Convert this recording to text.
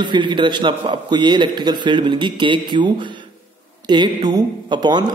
Field की direction आपको ये इलेक्ट्रिकल फील्ड मिलेगी KQA2 upon।